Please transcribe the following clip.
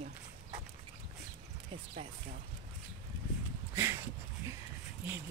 His fat self.